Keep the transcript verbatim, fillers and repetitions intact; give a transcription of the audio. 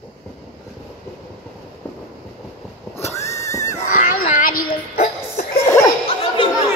Ah, Mario.